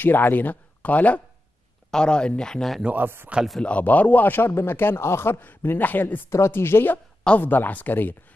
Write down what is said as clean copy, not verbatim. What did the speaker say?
علينا، قال أرى أن إحنا نقف خلف الآبار، وأشار بمكان آخر من الناحية الاستراتيجية أفضل عسكريا.